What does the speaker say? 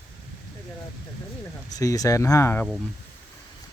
450,000ครับผม